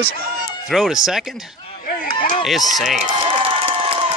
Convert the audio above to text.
Throw to second is safe.